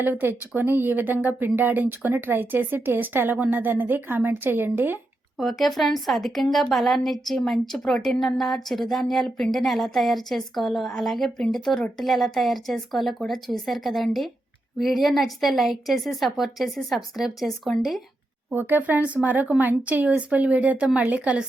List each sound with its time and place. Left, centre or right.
0.0 s speech: right
5.4 s speech: centre
18.5 s speech: right